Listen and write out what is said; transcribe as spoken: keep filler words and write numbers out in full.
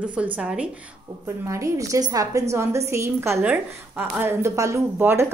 Beautiful saree. Open ಮಾಡಿ, which just happens on the same color, uh, uh, the pallu border.